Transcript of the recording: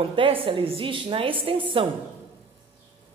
Acontece, ela existe na extensão.